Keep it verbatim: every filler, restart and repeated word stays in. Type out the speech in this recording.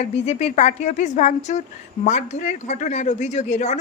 বিজেপির party office ভাঙচুর, মারধরের ঘটনার অভিযোগে।